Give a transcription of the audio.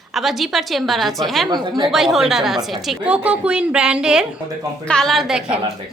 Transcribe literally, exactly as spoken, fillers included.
আবার zipper chamber আছে, হ্যাঁ, মোবাইল হোল্ডার আছে। ঠিক, কোকো কুইন ব্র্যান্ডের কালার দেখেন।